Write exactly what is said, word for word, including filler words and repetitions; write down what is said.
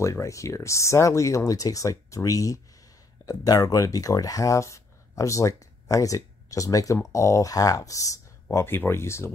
Right here. Sadly, it only takes like three that are going to be going to half. I'm just like, I can say, just make them all halves while people are using the